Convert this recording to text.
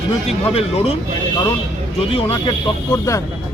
রাজনৈতিকভাবে লড়ুন, কারণ যদি ওনাকে টক্কর দেন।